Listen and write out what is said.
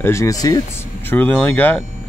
As you can see, it's truly only got